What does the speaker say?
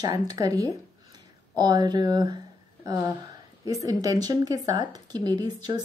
chant करिए और इस इंटेंशन के साथ कि मेरी जो